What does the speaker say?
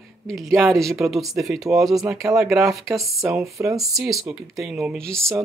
Milhares de produtos defeituosos naquela gráfica São Francisco, que tem nome de santo.